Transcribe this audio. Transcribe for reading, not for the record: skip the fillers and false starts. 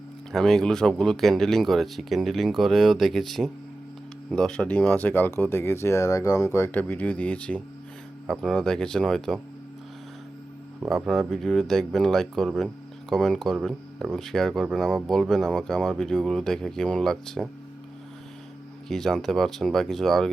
আমি এগুলো সবগুলো ক্যান্ডেলিং করেছি, ক্যান্ডেলিং করেও দেখেছি 10টা ডিম আছে, কালকেও দেখেছি। এর আগেও আমি কয়েকটা ভিডিও দিয়েছি, আপনারা দেখেছেন হয়তো। আপনারা ভিডিও দেখবেন, লাইক করবেন, কমেন্ট করবেন এবং শেয়ার করবেন। আমার বলবেন আমাকে আমার ভিডিওগুলো দেখে কেমন লাগছে, কি জানতে পারছেন বা কিছু আর।